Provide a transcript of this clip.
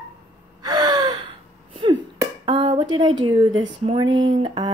What did I do this morning?